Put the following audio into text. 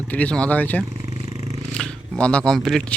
30 বাঁধা হয়েছে, বাঁধা কমপ্লিট।